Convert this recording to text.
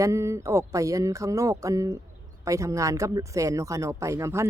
ออกไปข้างนอก ไปทำงานกับแฟนเนาะค่ะเนาะ ไปนำพัน